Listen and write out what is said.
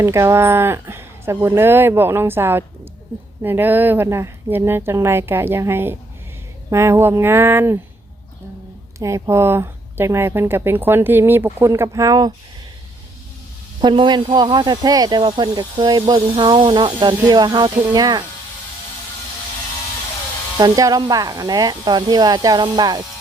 พิ่นก็ว่าสะบุญเอ้ย บอกน้องสาวแດ່เด้อ เพิ่นน่ะ ยันนะจังใดก็อยากให้มาร่วมงาน ให้พ่อ จังใดเพิ่นก็เป็นคนที่มีพระคุณกับเฮา เพิ่นบ่แม่นพ่อเฮาแท้ๆ แต่ว่าเพิ่นก็เคยเบิ่งเฮาเนาะ ตอนที่ว่าเฮาทุกข์ยาก ตอนเจ้าลำบากหั้นแหละ ตอนที่ว่าเจ้าลำบาก